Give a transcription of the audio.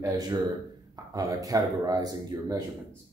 as you're categorizing your measurements.